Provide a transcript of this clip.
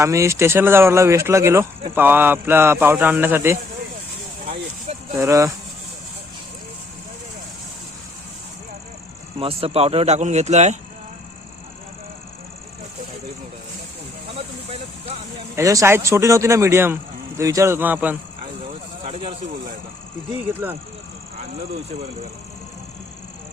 आम्ही स्टेशनला जाऊन वेस्टला गेलो आपला पावटा आणण्यासाठी. तर मस्त पावटा टाकून घेतलं आहे. याच्यावर साईज छोटी नव्हती ना, मीडियम, तर विचारत होतो ना आपण. 450 बोललाय आता. किती घेतला? आणलं 200 पर्यंत.